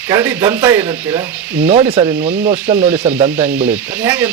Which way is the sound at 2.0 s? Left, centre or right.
Centre.